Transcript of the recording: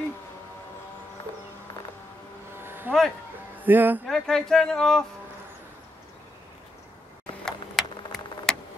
Right. Yeah. Yeah, okay, turn it off.